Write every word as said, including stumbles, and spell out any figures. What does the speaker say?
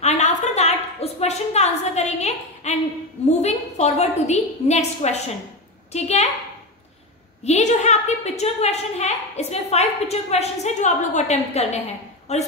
And after that उस question का answer करेंगे and moving forward to the next question. ठीक है, ये जो है आपके पिक्चर क्वेश्चन है, इसमें five picture question है जो आप लोग को अटेम्प्ट करने हैं और इस।